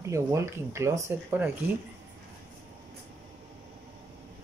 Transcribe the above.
Amplio walk-in closet por aquí.